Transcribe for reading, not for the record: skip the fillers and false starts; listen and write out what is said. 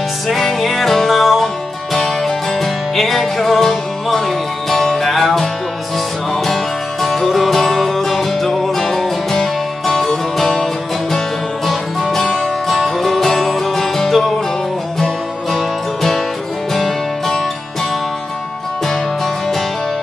Singing along. In comes the money, and out goes the song.